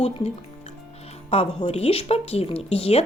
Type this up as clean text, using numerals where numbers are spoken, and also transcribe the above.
Кутник. А вгорі шпаківні є.